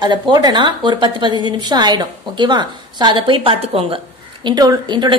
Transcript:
அதை போட்டேன்னா ஒரு 10-15 நிமிஷம் ஆயிடும். ஓகேவா? ஸோ அதை போய் பார்த்துக்கோங்க.